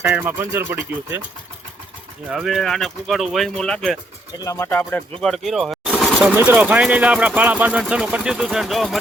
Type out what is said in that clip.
ટાયરમાં puncture પડી ગયું છે. એ હવે આને પુગાડવું વહેમું લાગે એટલા માટે આપણે એક જુગાડ કર્યો છે. તો મિત્રો, ફાઇનલી આપણે પાળા બાંધવાનું ચાલુ કરી દીધું છે. જો.